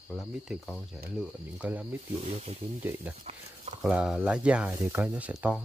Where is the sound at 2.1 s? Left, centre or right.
Right.